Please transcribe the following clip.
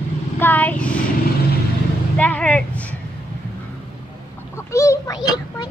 Guys, that hurts. My ear, my